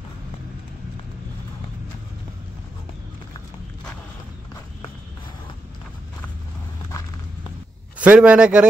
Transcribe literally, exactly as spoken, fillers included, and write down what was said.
फिर मैंने करे।